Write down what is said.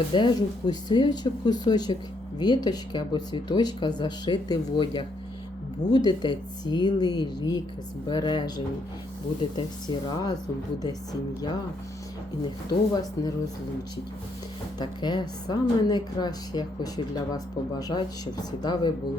Одежу кусочок-кусочок віточки або цвіточка зашити в одяг. Будете цілий рік збережені, будете всі разом, буде сім'я, і ніхто вас не розлучить. Таке саме найкраще я хочу для вас побажати, щоб завжди ви були.